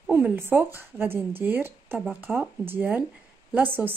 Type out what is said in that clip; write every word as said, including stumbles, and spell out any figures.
ومن الفوق غادي ندير طبقه ديال la sauce.